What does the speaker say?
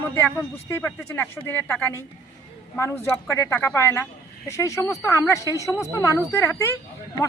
মধ্যে এখন বুঝতেই পারতেছেন 100 দিনের টাকা নেই, মানুষ জব কার্ডের টাকা পায় না। তো সেই সমস্ত আমরা সেই সমস্ত মানুষদের হাতেই।